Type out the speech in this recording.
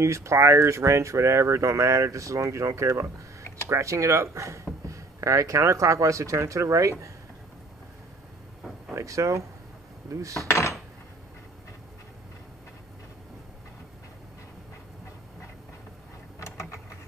Use pliers, wrench, whatever, don't matter, just as long as you don't care about scratching it up. Alright, counterclockwise to turn it to the right, like so, loose.